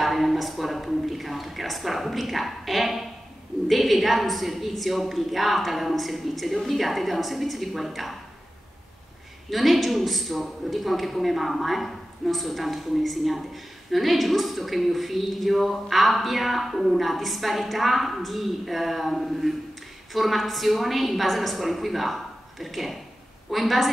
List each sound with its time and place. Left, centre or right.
0.0 s a man's voice: centre
9.5 s a man's voice: centre